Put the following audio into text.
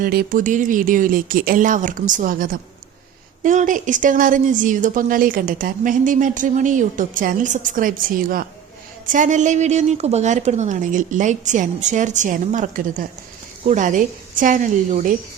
പുതിയൊരു വീഡിയോയിലേക്ക് എല്ലാവർക്കും സ്വാഗതം. നിങ്ങളുടെ ഇഷ്ടങ്ങളറിഞ്ഞ ജീവിത പങ്കാളിയെ കണ്ടെത്താൻ mehndi matrimony YouTube channel subscribe ചെയ്യുക. ചാനലിലെ വീഡിയോ നിങ്ങൾക്ക് ഉപകാരപ്പെടുന്നതാണെങ്കിൽ ലൈക്ക് ചെയ്യാനും ഷെയർ ചെയ്യാനും മറക്കരുത്. കൂടാതെ ചാനലിലൂടെ